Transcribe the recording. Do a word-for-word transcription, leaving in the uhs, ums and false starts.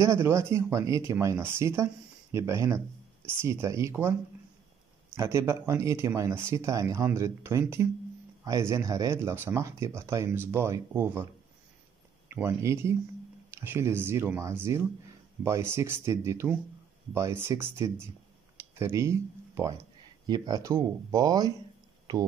هنا دلوقتي one eighty minus theta، يبقى هنا theta equal هتبقى one eighty minus theta يعني مية وعشرين. عايزينها rad لو سمحت، يبقى times pi over one eighty. هشيل ال zero مع ال zero، by six تدي اتنين، by six تدي تلاتة pi، يبقى اتنين pi. اتنين.